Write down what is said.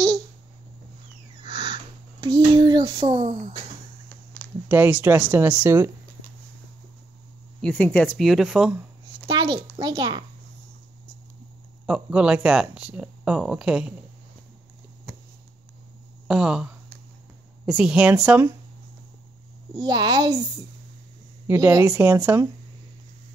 Beautiful. Daddy's dressed in a suit. You think that's beautiful? Daddy, look at. Oh, go like that. Oh, okay. Oh. Is he handsome? Yes. Your daddy's handsome?